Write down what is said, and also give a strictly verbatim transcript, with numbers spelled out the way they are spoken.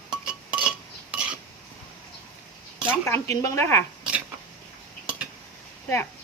ลองตามกินเบิ่งเด้อค่ะ แซ่บ